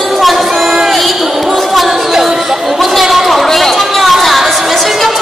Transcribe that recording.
선수, 이동훈 선수 5분 내로 경기에 참여하지 않으시면 실격.